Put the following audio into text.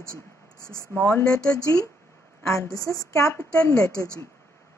G. So small letter g and this is capital letter G.